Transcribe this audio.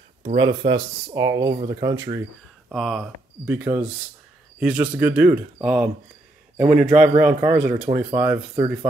Beretta Fests all over the country because he's just a good dude. And when you're driving around cars that are 25, 35